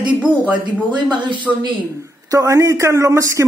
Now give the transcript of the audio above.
הדיבורים הראשונים. טוב, אני כאן לא מסכימה.